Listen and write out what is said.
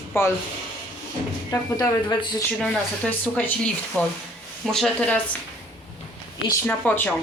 Pol. Plac budowy 2017. To jest, słuchajcie, Liftpol. Muszę teraz iść na pociąg.